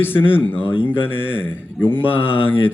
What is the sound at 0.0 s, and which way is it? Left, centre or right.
A man's voice, left.